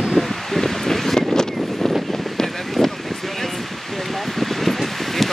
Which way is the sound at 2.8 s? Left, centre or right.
Centre.